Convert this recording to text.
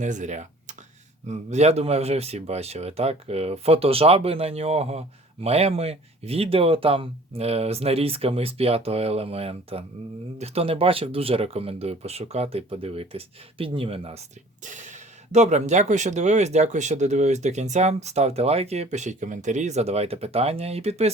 Не зря. Я думаю, вже всі бачили, так? Фотожаби на нього, меми, відео там з нарізками з п'ятого елемента. Хто не бачив, дуже рекомендую пошукати і подивитись. Підніме настрій. Добре, дякую, що дивились, дякую, що додивились до кінця. Ставте лайки, пишіть коментарі, задавайте питання і підписуйтесь.